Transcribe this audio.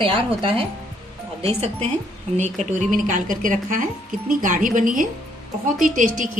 तैयार होता है। तो आप देख सकते हैं हमने एक कटोरी में निकाल करके रखा है, कितनी गाढ़ी बनी है, बहुत ही टेस्टी।